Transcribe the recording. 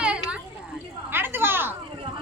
நடந்து வா.